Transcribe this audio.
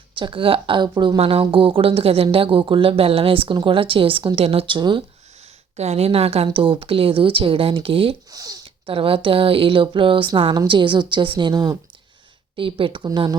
చక్కగా ఇప్పుడు మనం గోకుడు ఉంది కదండి, ఆ గోకుడులో బెల్లం వేసుకుని కూడా చేసుకుని తినొచ్చు. కానీ నాకు అంత ఓపిక లేదు చేయడానికి. తర్వాత ఈ లోపల స్నానం చేసి వచ్చేసి నేను టీ పెట్టుకున్నాను.